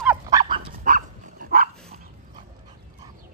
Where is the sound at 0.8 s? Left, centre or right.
Right.